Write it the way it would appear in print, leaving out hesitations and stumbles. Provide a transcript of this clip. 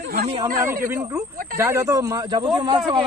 আমি cabin crew, যা যত যাবতীয় মাল সব।